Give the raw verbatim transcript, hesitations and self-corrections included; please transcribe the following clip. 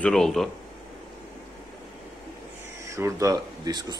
Güzel oldu. Şurada diskus.